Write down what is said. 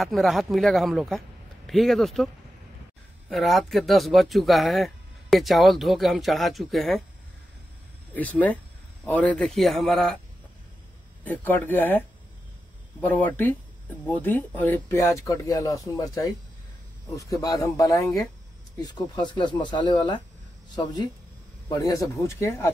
रात में राहत मिलेगा हम लोग का। ठीक है दोस्तों, रात के 10 बज चुका है। ये चावल धो के हम चढ़ा चुके हैं इसमें। और ये देखिए हमारा एक कट गया है बरबटी, बोधी, और ये प्याज कट गया, लहसुन मिर्चाई। उसके बाद हम बनाएंगे इसको फर्स्ट क्लास मसाले वाला सब्जी, बढ़िया से भूज के।